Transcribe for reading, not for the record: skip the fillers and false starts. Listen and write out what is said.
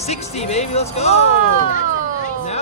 60, baby, let's go. Whoa.